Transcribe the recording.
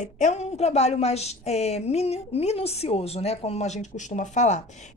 É um trabalho mais minucioso, né? Como a gente costuma falar.